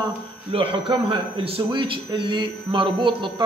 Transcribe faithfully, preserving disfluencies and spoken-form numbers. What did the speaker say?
لو حكمها ال switch اللي مربوط للطرف.